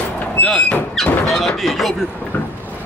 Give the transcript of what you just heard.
Done. That's all I did. You over here.